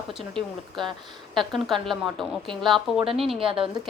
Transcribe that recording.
Opportunity உங்களுக்கு டக்குன்னு கண்ணில் மாட்டும், ஓகேங்களா? அப்போ உடனே நீங்கள் அதை வந்து